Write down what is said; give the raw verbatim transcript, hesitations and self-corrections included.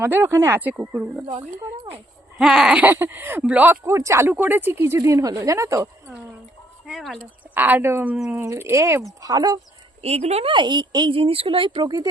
আমাদের ওখানে আছে কুকুরগুলো। ব্লগিং করা হয়? হ্যাঁ, ব্লগ চালু করেছি কিছুদিন হলো, জানো তো। হ্যাঁ, ভালো। আর উম, এ ভালো এগুলো না, এই এই জিনিসগুলো, এই প্রকৃতি।